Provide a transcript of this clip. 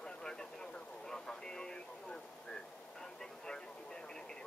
警察のその規制を完全に解除していただけなけれ。